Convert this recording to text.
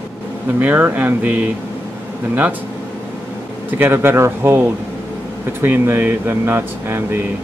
The mirror and the nut to get a better hold between the nut and the